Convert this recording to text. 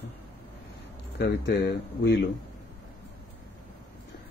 ಕವಿತೆ ಉಯಿಲು.